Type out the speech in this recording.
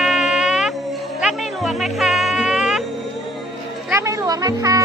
รักในหลวงนะคะ รักในหลวงนะคะ